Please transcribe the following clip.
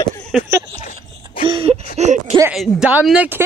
Can't, Dominic.